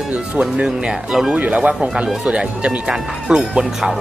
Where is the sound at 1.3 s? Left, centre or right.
Right.